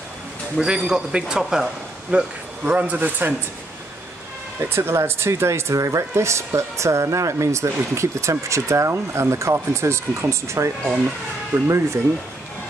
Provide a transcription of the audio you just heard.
We've even got the big top out. Look, we're under the tent. It took the lads 2 days to erect this, but now it means that we can keep the temperature down and the carpenters can concentrate on removing.